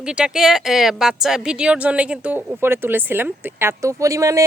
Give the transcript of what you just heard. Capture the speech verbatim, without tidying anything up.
মুরগিটাকে বাচ্চা ভিডিওর জন্য কিন্তু উপরে তুলেছিলাম, তো এত পরিমাণে।